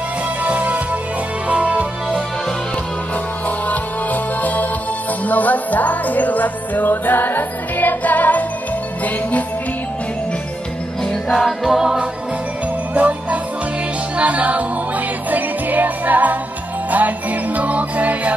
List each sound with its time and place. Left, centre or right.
0.4 s music: right
3.4 s music: left
11.3 s music: centre
12.9 s music: right